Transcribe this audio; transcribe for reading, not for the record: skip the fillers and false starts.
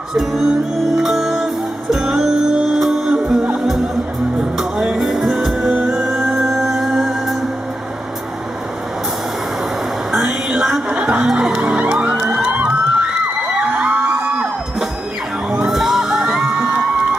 ฉันรักเธอ อย่าปล่อยให้เธอ ไอ้รักไป